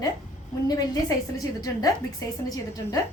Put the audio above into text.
മുന്നേ വലിയ സൈസിൽ ചെയ്തിട്ടുണ്ട്, ബിഗ് സൈസിന് ചെയ്തിട്ടുണ്ട്.